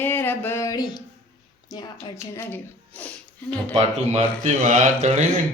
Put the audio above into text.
રબડી ને આ અર્જુન આર્યો. પાટું મારતી આ ધણીને.